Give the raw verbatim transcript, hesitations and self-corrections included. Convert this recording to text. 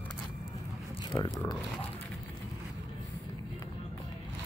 Tiger.